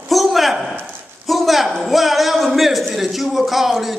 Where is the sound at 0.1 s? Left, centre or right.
Centre.